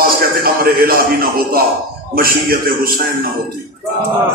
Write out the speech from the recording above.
कहते अमर इलाही ना होता, मशीयत हुसैन ना होती।